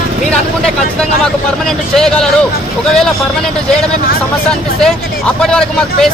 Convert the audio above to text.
మీరు అనుకుంటే ఖచ్చితంగా మాకు పర్మనెంట్ చేయగలరు. ఒకవేళ పర్మనెంట్ చేయడమే మీకు సమస్య అనిపిస్తే అప్పటి వరకు మాకు పే.